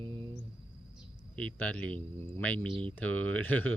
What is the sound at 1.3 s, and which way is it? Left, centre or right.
Speech, centre.